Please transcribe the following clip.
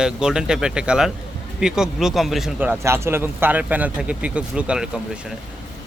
Golden টাইপের একটা colour, peacock blue combination করা আছে। আঁচল এবং পাড়ের প্যানেল থাকবে পিকক ব্লু কালারের কম্বিনেশনে।